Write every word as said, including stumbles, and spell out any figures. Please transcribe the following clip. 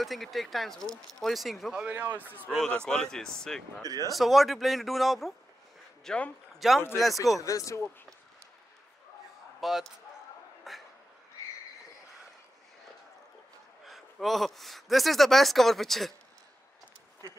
I think it takes times, bro. What are you saying, bro? How many hours you spend Bro, the last quality is sick, man. Yeah? So what do you plan to do now, bro? Night? Jump. Jump, let's go. There's two options. But Oh, this is the best cover picture.